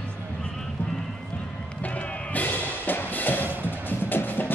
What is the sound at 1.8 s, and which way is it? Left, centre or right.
Music, left.